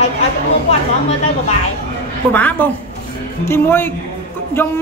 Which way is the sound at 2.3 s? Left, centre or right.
Centre.